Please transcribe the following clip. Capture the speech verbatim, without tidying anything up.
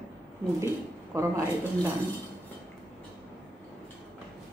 മുടി കുറവായതുകൊണ്ടാണ്.